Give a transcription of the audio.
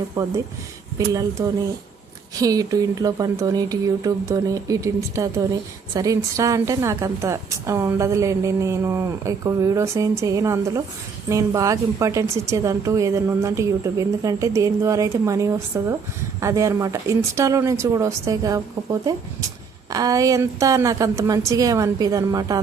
అయిపోద్ది పిల్లలతోని, ఇటు ఇంట్లో పనితోని, ఇటు యూట్యూబ్తోని, ఇటు ఇన్స్టాతోని. సరే, ఇన్స్టా అంటే నాకు అంత ఉండదులేండి, నేను ఎక్కువ వీడియోస్ ఏం చేయను అందులో. నేను బాగా ఇంపార్టెన్స్ ఇచ్చేదంటూ ఏదైనా ఉందంటే యూట్యూబ్. ఎందుకంటే దేని ద్వారా అయితే మనీ వస్తుందో అదే అనమాట. ఇన్స్టాలో నుంచి కూడా వస్తాయి, కాకపోతే ఎంత నాకు అంత మంచిగా ఏమనిపించదు అనమాట.